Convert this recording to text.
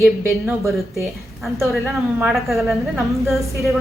ಬೆನ್ನು ಬರುತ್ತೆ ಅಂಥವರೆಲ್ಲ ನಮ್ಗೆ ಮಾಡೋಕ್ಕಾಗಲ್ಲ ಅಂದರೆ ನಮ್ಮದು ಸೀರೆಗಳು.